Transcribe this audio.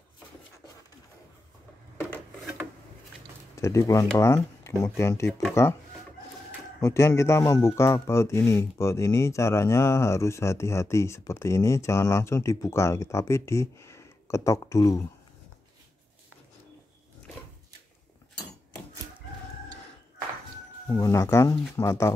Jadi pelan-pelan, kemudian dibuka. Kemudian kita membuka baut ini. Baut ini caranya harus hati-hati seperti ini, jangan langsung dibuka, tapi diketok dulu. Menggunakan mata.